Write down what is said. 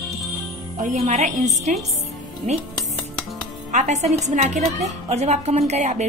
और ये हमारा इंस्टेंट मिक्स। आप ऐसा मिक्स बना के रख लें और जब आपका मन करे आप।